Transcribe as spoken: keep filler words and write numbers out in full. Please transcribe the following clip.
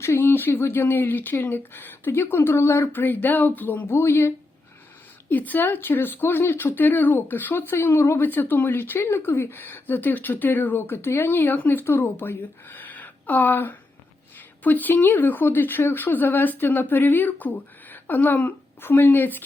Чи інший водяний лічильник. Тоді контролер прийде, опломбує. І це через кожні чотири роки. Що це йому робиться тому лічильникові за тих чотири роки, то я ніяк не второпаю. А по ціні виходить, що якщо завести на перевірку, а нам в Хмельницький.